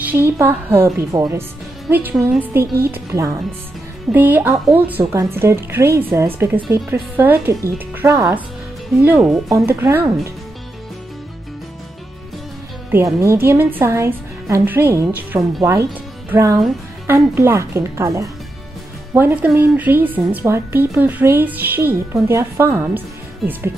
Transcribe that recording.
Sheep are herbivorous, which means they eat plants. They are also considered grazers because they prefer to eat grass low on the ground. They are medium in size and range from white, brown and black in color. One of the main reasons why people raise sheep on their farms is because